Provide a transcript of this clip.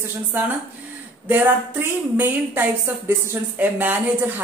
Decisions ആണ്. There are three main types of decisions a manager.